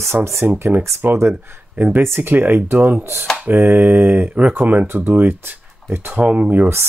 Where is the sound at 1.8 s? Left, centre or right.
Right.